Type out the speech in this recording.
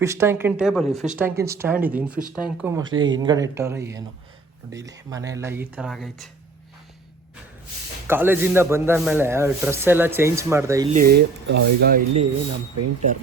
Fish ಟ್ಯಾಂಕಿನ table ಇದೆ, fish ಟ್ಯಾಂಕಿನ stand ಇದೆ. ಇನ್ನು fish tank mostly ಹಿಂದ್ಗಡೆ ಇಟ್ಟಾರೆ ಏನು. ನೋಡಿ, ಇಲ್ಲಿ ಮನೆಯೆಲ್ಲ ಈ ಥರ ಆಗೈತೆ. ಕಾಲೇಜಿಂದ ಬಂದಾದ್ಮೇಲೆ ಡ್ರೆಸ್ ಎಲ್ಲ ಚೇಂಜ್ ಮಾಡಿದೆ. ಇಲ್ಲಿ ಈಗ ಇಲ್ಲಿ ನಮ್ಮ ಪೇಂಟರ್.